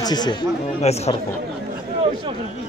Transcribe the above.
تيسير الله يسخركم.